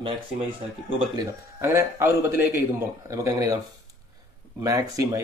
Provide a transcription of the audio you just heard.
Maximise ആക്കി രൂപത്തിൽ എഴുതാം. അങ്ങനെ ആ രൂപത്തിലേക്ക് എഴുതുമ്പോൾ നമുക്ക് എങ്ങനെ എഴുതാം?